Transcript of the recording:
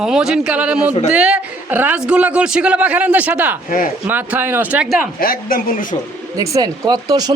হোমোজিন কালারের মধ্যে রাসগোল্লা কলসিগুলো পাখালেন সাদা। হ্যাঁ। মাথায় নষ্ট একদম। একদম 1500। দেখছেন কত সুন্দর।